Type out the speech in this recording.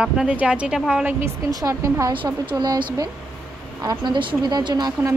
আপনাদের যা যেটা ভালো লাগবে স্ক্রিনশট নিয়ে ভাইয়ের শপে চলে আসবেন। আর আপনাদের সুবিধার জন্য এখন আমি